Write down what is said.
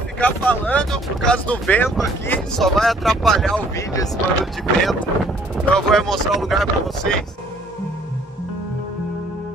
Ficar falando por causa do vento aqui, só vai atrapalhar o vídeo esse barulho de vento. Então eu vou mostrar o lugar pra vocês.